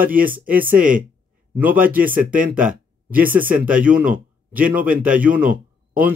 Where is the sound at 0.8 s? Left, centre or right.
Right.